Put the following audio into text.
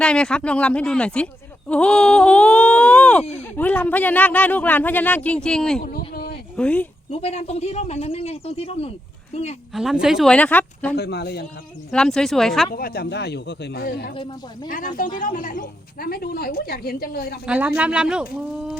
ได้ไหมครับ ลองลำให้ดูหน่อยสิโอ้โห อุ้ยลำพญานาคได้ลูกหลานพญานาคจริงๆนี่ เฮ้ย หนูไปรำตรงที่ร่มมันนั่นไงตรงที่ร่มนุ่นนู่นไง อ่ะลำสวยๆนะครับ เคยมาหรือยังครับ ลำสวยๆครับ เพราะว่าจำได้อยู่ก็เคยมาแล้ว เคยมาบ่อยแม่ อ่ะรำตรงที่ร่มนั่นแหละลูกรำให้ดูหน่อยอู้อยากเห็นจังเลยรำ อ่ะลำลำลำลูกโอ้